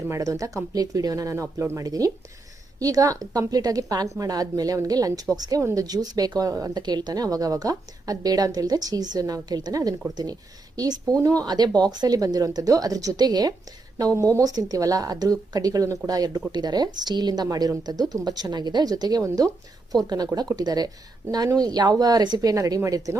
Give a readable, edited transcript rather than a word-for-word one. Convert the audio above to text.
ಮಾಡೋದು ಅಂತ ಕಂಪ್ಲೀಟ್ ವಿಡಿಯೋನ ನಾನು ಅಪ್ಲೋಡ್ ಮಾಡಿದ್ದೀನಿ. ಈಗ ಕಂಪ್ಲೀಟಾಗಿ ಪ್ಯಾಕ್ ಮಾಡಾದ್ಮೇಲೆ ಅವನಿಗೆ ಲಂಚ್ ಬಾಕ್ಸ್ಗೆ ಒಂದು ಜ್ಯೂಸ್ ಬೇಕು ಅಂತ ಕೇಳ್ತಾನೆ ಅವಾಗವಾಗ. ಅದು ಬೇಡ ಅಂತ ಹೇಳಿದ್ರೆ ಚೀಸ್ನ ಕೇಳ್ತಾನೆ, ಅದನ್ನು ಕೊಡ್ತೀನಿ. ಈ ಸ್ಪೂನು ಅದೇ ಬಾಕ್ಸಲ್ಲಿ ಬಂದಿರುವಂಥದ್ದು. ಅದ್ರ ಜೊತೆಗೆ ನಾವು ಮೋಮೋಸ್ ತಿಂತೀವಲ್ಲ, ಅದ್ರ ಕಡ್ಡಿಗಳನ್ನು ಕೂಡ ಎರಡು ಕೊಟ್ಟಿದ್ದಾರೆ. ಸ್ಟೀಲಿಂದ ಮಾಡಿರುವಂಥದ್ದು, ತುಂಬ ಚೆನ್ನಾಗಿದೆ. ಜೊತೆಗೆ ಒಂದು ಫೋರ್ಕನ್ನು ಕೂಡ ಕೊಟ್ಟಿದ್ದಾರೆ. ನಾನು ಯಾವ ರೆಸಿಪಿಯನ್ನು ರೆಡಿ ಮಾಡಿರ್ತೀನೋ.